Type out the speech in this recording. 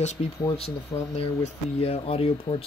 USB ports in the front there with the audio ports.